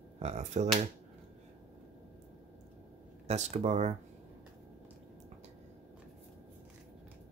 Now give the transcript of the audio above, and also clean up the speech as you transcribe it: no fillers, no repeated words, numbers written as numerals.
Filler. Escobar.